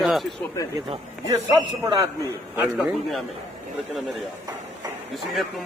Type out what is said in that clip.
अच्छे सोते हैं। ये सबसे बड़ा आदमी है आज का दुनिया में, लेकिन मेरे यार, इसलिए तुम।